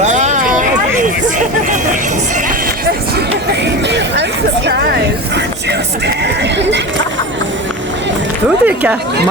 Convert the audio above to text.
I'm surprised. Тут яке.